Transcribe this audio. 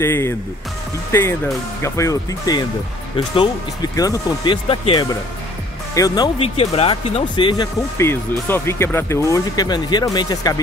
Entenda, gafanhoto, entenda. Eu estou explicando o contexto da quebra. Eu não vim quebrar que não seja com peso. Eu só vim quebrar até hoje, que geralmente as cabines.